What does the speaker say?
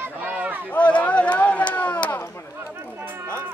Ora, ora, ora!